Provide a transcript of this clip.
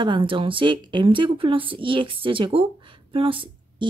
방정식 m제곱 플러스 2x제곱 플러스.